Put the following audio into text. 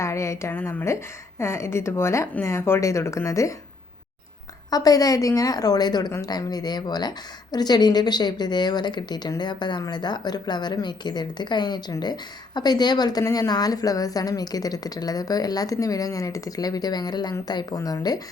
താഴെയായിട്ടാണ് നമ്മൾ ഇതുപോലെ ഫോൾഡ് ചെയ്ത് കൊടുക്കുന്നത്. അപ്പോൾ ഇതായത് ഇങ്ങനെ റോൾ ചെയ്ത് കൊടുക്കുന്ന ടൈമിൽ ഇതേപോലെ ഒരു ചെടീന്റെയൊക്കെ ഷേപ്പിൽ ഇതേപോലെ കിട്ടിയിട്ടുണ്ട്. അപ്പോൾ നമ്മളിതാ ഒരു ഫ്ലവർ മേക്ക് ചെയ്തെടുത്ത് കഴിഞ്ഞിട്ടുണ്ട്. അപ്പോൾ ഇതേപോലെ തന്നെ ഞാൻ 4 ഫ്ലവേഴ്സാണ് മേക്ക് ചെയ്തെടുത്തിട്ടുള്ളത്. അപ്പോൾ എല്ലാത്തിന്റെ വീഡിയോ ഞാൻ എടുത്തിട്ടില്ല, വീഡിയോ ഭയങ്കര ലെങ്ത് ആയി പോകുന്നതുകൊണ്ട്.